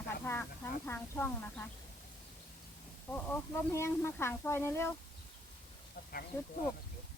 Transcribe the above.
ค่ะทั้งทางช่องนะคะ โอ้โอ้ลมแห้งมาขางซอยในเร็ว จุดธูป